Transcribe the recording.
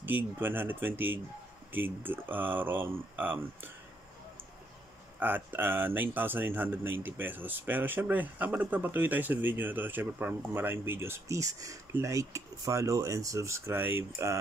Gig 128 gig ROM at 9,990 pesos. Pero syempre, habang nagpapatuloy tayo sa video na to, syempre para maraming videos, please like, follow, and subscribe.